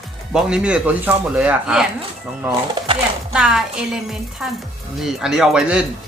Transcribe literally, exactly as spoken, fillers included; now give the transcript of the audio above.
บล็อกนี้มีแต่ตัวที่ชอบหมดเลยอะครับ เหรียญ น้อง เหรียญตาเอเลเมนทัล ๆ นี่อันนี้เอาไว้เล่น